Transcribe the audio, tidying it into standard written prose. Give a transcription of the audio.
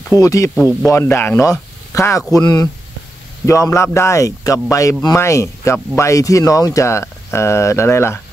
ผู้ที่ปลูกบอนด่างเนาะถ้าคุณ ยอมรับได้กับใบไหม้กับใบที่น้องจะ อะไรล่ะ